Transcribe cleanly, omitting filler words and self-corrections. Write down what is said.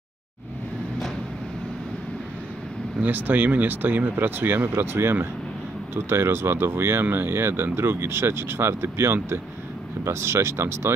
Nie stoimy, nie stoimy, pracujemy, pracujemy. Tutaj rozładowujemy. Jeden, drugi, trzeci, czwarty, piąty. Chyba z sześć tam stoi.